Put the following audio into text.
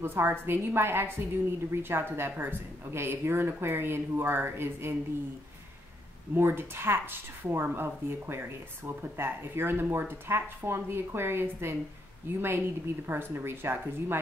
People's hearts, then you might actually do need to reach out to that person, okay? If you're an Aquarian who is in the more detached form of the Aquarius, we'll put that. If you're in the more detached form of the Aquarius, then you may need to be the person to reach out, because you might